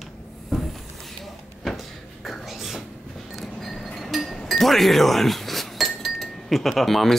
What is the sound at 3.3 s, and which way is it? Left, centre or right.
Vehicle, centre.